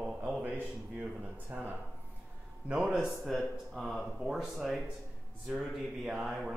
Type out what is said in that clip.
Elevation view of an antenna. Notice that the boresight, 0 dBi, we're